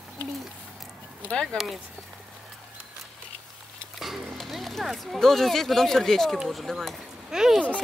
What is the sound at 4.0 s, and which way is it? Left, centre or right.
Speech, centre.